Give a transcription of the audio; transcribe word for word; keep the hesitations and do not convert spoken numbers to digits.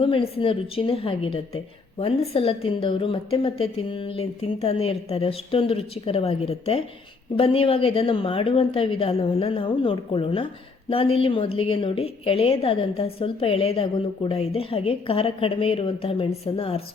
ಮೆಣಸಿನ ರುಚಿನೇ ಹಾಗಿರುತ್ತೆ. ಒಂದು ಸಲ ತಿಂದವರು ಮತ್ತೆ ಮತ್ತೆ ತಿನ್ಲಿ ತಿಂತಾನೆ ಇರ್ತಾರೆ, ಅಷ್ಟೊಂದು ರುಚಿಕರವಾಗಿರುತ್ತೆ. ಬನ್ನಿ, ಇವಾಗ ಇದನ್ನು ಮಾಡುವಂಥ ವಿಧಾನವನ್ನು ನಾವು ನೋಡ್ಕೊಳ್ಳೋಣ. ನಾನಿಲ್ಲಿ ಮೊದಲಿಗೆ ನೋಡಿ ಎಳೆಯದಾದಂತಹ, ಸ್ವಲ್ಪ ಎಳೆಯದಾಗೂ ಕೂಡ ಇದೆ, ಹಾಗೆ ಖಾರ ಕಡಿಮೆ ಇರುವಂತಹ ಮೆಣಸನ್ನು ಆರಿಸ್.